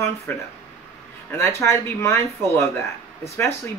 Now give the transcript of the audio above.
For them. And I try to be mindful of that, especially.